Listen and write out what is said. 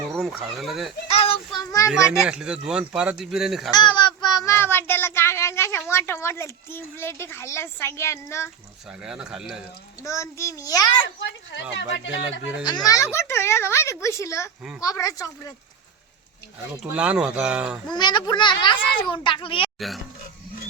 मुरून खायला ते. बिर्याणी असली तर दोन पाराती बिर्याणी खातो. बाप्पा, माझ्या वाट्याला काका कशा मोठ्या मोठ्या तीन प्लेटी खाल्ल्या सगळ्यांना. सगळ्यांना खाल्ल्या. दोन तीन एक. बड्डेला बिर्याणी. आणि मला कुठं ठेवलं होतं माहिती कुशील कोपऱ्यात चोपऱ्यात. अरे मग तू लहान होता. मग मी आता पूर्ण रसाच घेऊन टाकली. त्या.